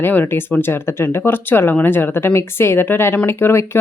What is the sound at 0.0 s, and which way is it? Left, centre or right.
A woman's voice, left.